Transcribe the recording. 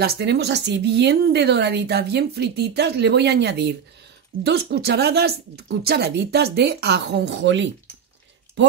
Las tenemos así bien de doraditas, bien frititas. Le voy a añadir 2 cucharaditas de ajonjolí.